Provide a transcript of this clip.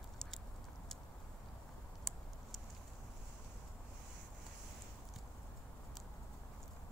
(no speech)